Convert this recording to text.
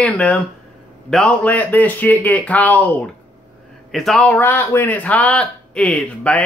Don't let this shit get cold. It's all right when it's hot. It's bad.